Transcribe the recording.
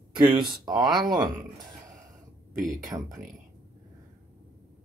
Goose Island Beer Company.